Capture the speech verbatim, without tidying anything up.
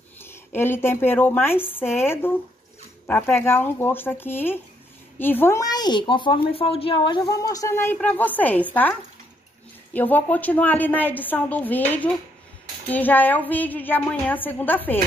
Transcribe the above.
Ele temperou mais cedo pra pegar um gosto aqui. E vamos aí, conforme for o dia hoje, eu vou mostrando aí pra vocês, tá? E eu vou continuar ali na edição do vídeo, que já é o vídeo de amanhã, segunda-feira.